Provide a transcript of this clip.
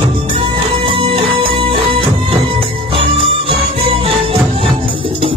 (no speech)